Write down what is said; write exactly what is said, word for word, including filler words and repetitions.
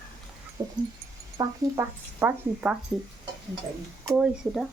দেখুন পাখি পাখি পাখি পাখি কই সেটা?